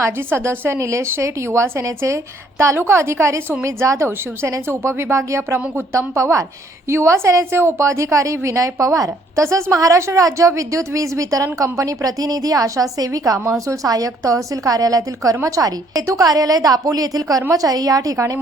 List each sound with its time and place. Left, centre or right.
0.0 s a woman's voice: right